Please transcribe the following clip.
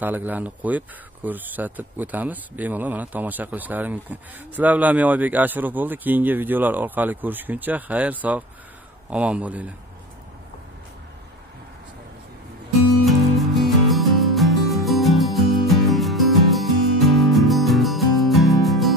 Taliklarni qo'yib ko'rsatib o'tamiz. Bemalol mana tomosha qilishlari mumkin. Sizlar bilan men Oybek Ashurov bo'ldi. Keyingi videolar orqali ko'rishguncha xayr, sog', omon bo'linglar.